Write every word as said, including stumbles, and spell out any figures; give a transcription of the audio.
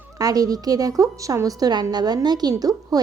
আর এদিকে দেখো সমস্ত রান্নাবান্না কিন্তু হয়ে।